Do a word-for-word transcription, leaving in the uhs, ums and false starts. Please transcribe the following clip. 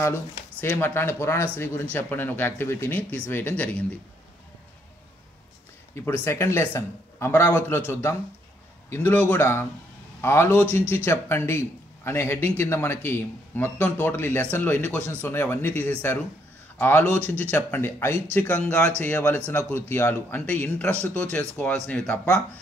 Same అట్లానే పురాణ స్త్రీ గురించి చెప్పండి అని ఒక యాక్టివిటీని తీసివేయడం జరిగింది. ఇప్పుడు సెకండ్ లెసన్ అమరావతిలో చూద్దాం. ఇందులో కూడా ఆలోచించి చెప్పండి అనే హెడ్డింగ్ కింద మనకి మొత్తం టోటల్ ఈ లెసన్లో ఎన్ని క్వశ్చన్స్ ఉన్నాయో అవన్నీ తీసేశారు. ఆలోచించి చెప్పండి, ఐచ్ఛికంగా చేయవలసిన కృత్యాలు అంటే ఇంట్రెస్ట్తో చేసుకోవాల్సినవి తప్ప.